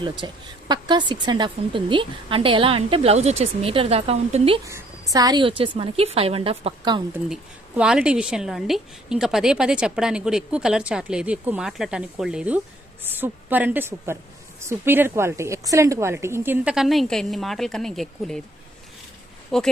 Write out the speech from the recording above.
వచ్చాయి. పక్కా 6.5 ఉంటుంది. అంటే ఎలా అంటే బ్లౌజ్ వచ్చేసి మీటర్ దాకా ఉంటుంది. శారీ వచ్చేసి మనకి 5.5 పక్కా ఉంటుంది. క్వాలిటీ విషయంలో అండి, ఇంకా పదే పదే చెప్పడానికి కూడా ఎక్కువ కలర్ చార్ట్ లేదు, ఎక్కువ మాట్లాడటానికి కూడా లేదు. సూపర్ అంటే super, superior quality, excellent quality. ఇంకెంతకన్నా ఇంకా ఎన్ని మాటల కన్నా ఇంకెక్కువ లేదు. ఓకే.